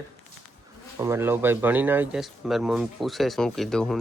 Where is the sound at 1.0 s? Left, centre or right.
Centre.